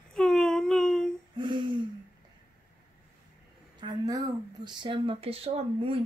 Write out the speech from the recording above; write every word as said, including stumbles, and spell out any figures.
Oh, não. Hum. Ah, não, você é uma pessoa muito.